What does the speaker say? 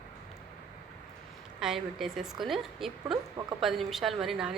Oil పెట్టేసేసుకుని ఇప్పుడు ఒక 10 నిమిషాలు మరి నాని.